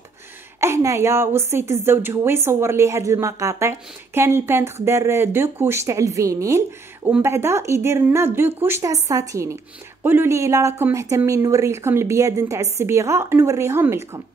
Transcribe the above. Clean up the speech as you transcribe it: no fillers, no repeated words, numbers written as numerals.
هنايا وصيت الزوج هو يصور لي هاد المقاطع. كان ال peintre دار deux couches تاع الفينيل ومن بعد يدير لنا deux couches تاع ال satiné. قولوا لي الا راكم مهتمين نوري لكم البياد نتاع الصبيغه نوريهم لكم.